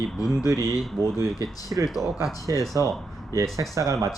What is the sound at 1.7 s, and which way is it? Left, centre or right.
Speech, right.